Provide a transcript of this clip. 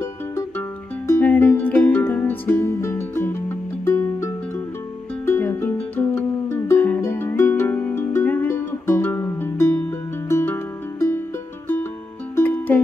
많은 게 더 지날 때 여긴 또 하나의 home. 그때.